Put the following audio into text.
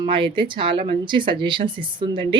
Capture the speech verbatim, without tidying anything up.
అమ్మాయి అయితే చాలా మంచి సజెషన్స్ ఇస్తుందండి.